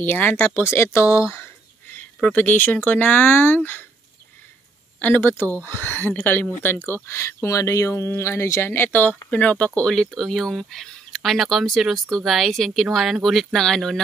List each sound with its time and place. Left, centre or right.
0.0 s speech: left
0.7 s speech: left
2.3 s speech: left
5.0 s speech: left
7.4 s speech: left
8.6 s speech: left
9.8 s speech: centre